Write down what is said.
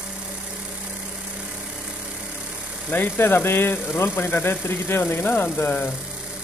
லைட்டாக இதை அப்படியே ரோல் பண்ணிட்டு அப்படியே திருக்கிட்டே வந்தீங்கன்னா அந்த